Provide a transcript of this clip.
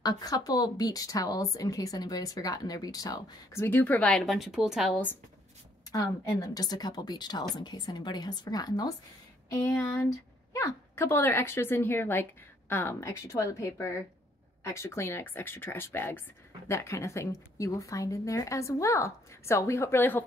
A couple beach towels in case anybody has forgotten their beach towel, because we do provide a bunch of pool towels, and then just a couple beach towels in case anybody has forgotten those. And yeah, a couple other extras in here, like extra toilet paper, extra Kleenex, extra trash bags, that kind of thing you will find in there as well. So we really hope